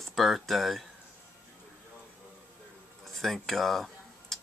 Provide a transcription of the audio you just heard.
Birthday, I think.